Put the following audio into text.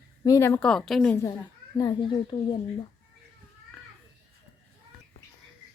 มีแต่มะกอกจักหนึ่งใส่น่าจะอยู่ตู้เย็นบ่